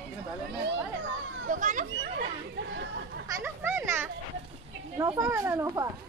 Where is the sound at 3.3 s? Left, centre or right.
Centre.